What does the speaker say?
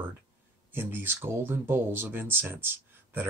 In these golden bowls of incense that